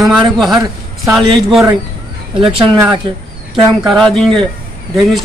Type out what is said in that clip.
हमारे को हर साल यही बोल रहे हैं इलेक्शन में आके कि हम करा देंगे। ड्रेनेज।